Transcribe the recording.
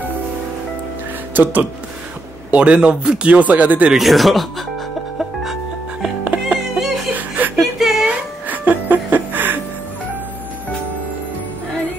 ちょっと俺の不器用さが出てるけど。見て。あり